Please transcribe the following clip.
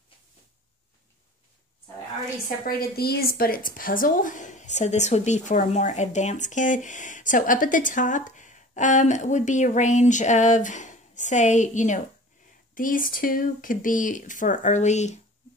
So I already separated these, but it's puzzle. So this would be for a more advanced kid. So up at the top would be a range of, say, you know, these two could be for early.